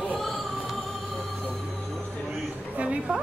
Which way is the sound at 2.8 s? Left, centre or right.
Right.